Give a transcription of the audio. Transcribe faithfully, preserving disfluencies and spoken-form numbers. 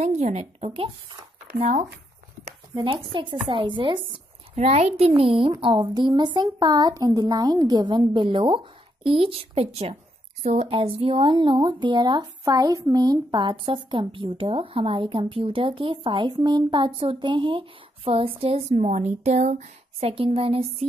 Unit. Okay. Now the next exercise is write the name of the missing part in the line given below each picture. So as we all know, there are five main parts of computer. हमारे computer के five main parts होते हैं. First is monitor, second one is C.